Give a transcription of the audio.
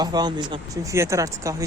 Kahve almayacağım. Çünkü yeter artık kahve.